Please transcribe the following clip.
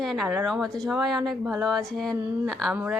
আল্লাহর রহমতে সবাই অনেক ভালো আছেন। আমরা।